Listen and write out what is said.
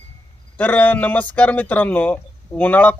तर नमस्कार मित्रांनो, उन्हाळा.